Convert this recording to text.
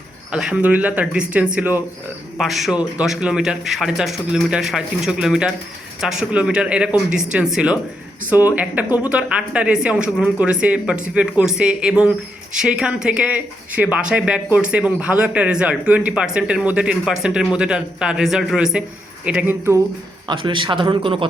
আলহামদুলিল্লাহ, তার ডিস্টেন্স ছিল 510 kilometre, 450 kilometre, 350 kilometre, 400 kilometre, এরকম ডিস্টেন্স ছিল। সো একটা কবুতর 8টা রেসে অংশগ্রহণ করেছে, পার্টিসিপেট করছে এবং সেইখান থেকে সে বাসায় ব্যাক করছে এবং ভালো একটা রেজাল্ট, 20%-এর মধ্যে, 10%-এর মধ্যে তার রেজাল্ট রয়েছে। এটা কিন্তু আসলে সাধারণ কোনো কথা।